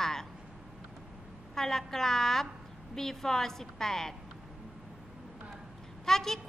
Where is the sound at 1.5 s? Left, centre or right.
Centre.